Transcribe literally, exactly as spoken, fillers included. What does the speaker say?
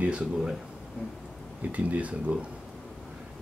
Days ago, right? Mm. eighteen days ago.